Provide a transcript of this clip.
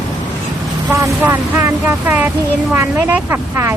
ก่อนทานกาแฟ 3 in 1 ไม่ได้ขับถ่าย